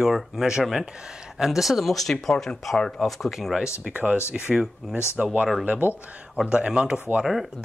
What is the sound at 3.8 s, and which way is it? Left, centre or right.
Speech, right.